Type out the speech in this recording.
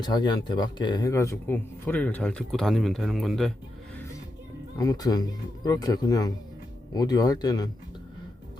자기한테 맞게 해가지고 소리를 잘 듣고 다니면 되는 건데, 아무튼 이렇게 그냥 오디오 할 때는.